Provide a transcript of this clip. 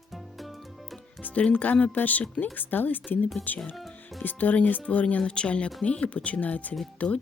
Сторінками перших книг стали стіни печер. Історія створення навчальної книги починається відтоді,